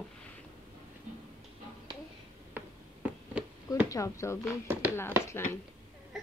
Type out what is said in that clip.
Good job, Zobi. Last line.